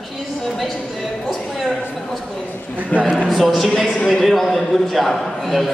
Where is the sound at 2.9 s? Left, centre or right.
Left.